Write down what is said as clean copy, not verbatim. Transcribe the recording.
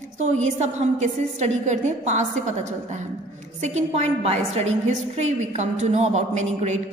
तो ये सब हम कैसे स्टडी करते हैं? पास्ट से पता चलता है। Second point, by studying history we come to know about many great